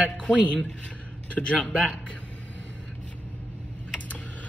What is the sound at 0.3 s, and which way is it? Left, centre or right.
Speech, left.